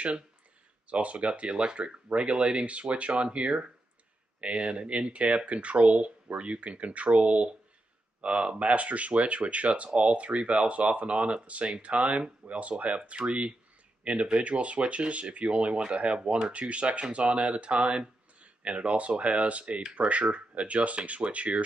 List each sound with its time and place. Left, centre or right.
0.8 s speech: right
2.0 s speech: right
13.2 s speech: right